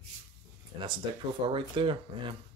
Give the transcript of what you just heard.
And that's the deck profile right there, man.